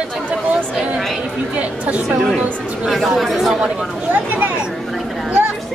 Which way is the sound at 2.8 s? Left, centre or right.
Centre.